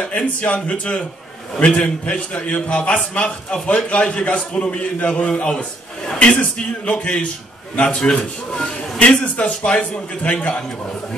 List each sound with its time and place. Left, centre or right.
0.0 s a man's voice: left
5.2 s a man's voice: centre
9.2 s a man's voice: left